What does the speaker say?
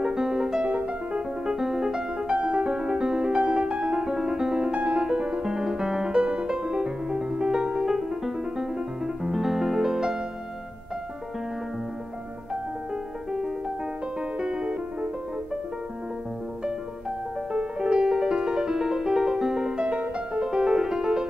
(no speech)